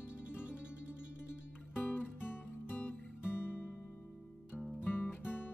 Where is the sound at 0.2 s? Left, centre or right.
Right.